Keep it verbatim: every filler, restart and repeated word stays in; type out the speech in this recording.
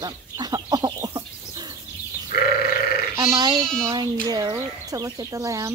Them. Oh. Am I ignoring you to look at the lamb?